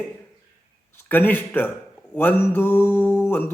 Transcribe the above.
ಕನಿಷ್ಠ 1.